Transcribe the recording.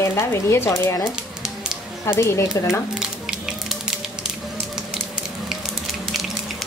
വലിയ ചുളയാണ്, അത് ഇതിലേക്കിടണം.